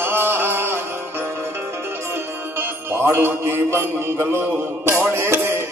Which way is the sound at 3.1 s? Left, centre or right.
Right.